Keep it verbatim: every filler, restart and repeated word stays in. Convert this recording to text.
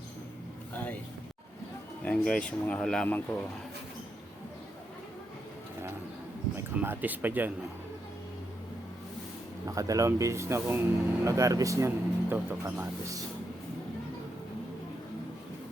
Ay. Ayan guys, yung mga halaman ko. Ayan. May kamatis pa dyan. Oh. Nakadalawang beses na akong nag-harvest niyan. Ito, ito kamatis.